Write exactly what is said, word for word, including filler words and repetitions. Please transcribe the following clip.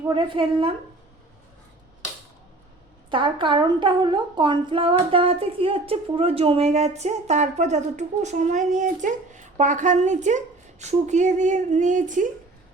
করে ফেললাম। তার কারণটা হলো কর্নফ্লাওয়ার দেওয়াতে কী হচ্ছে, পুরো জমে গেছে। তারপর যতটুকু সময় নিয়েছে পাখার নিচে শুকিয়ে দিয়ে নিয়েছি।